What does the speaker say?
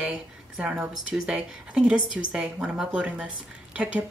Because I don't know if it's Tuesday. I think it is Tuesday when I'm uploading this. Tech tip.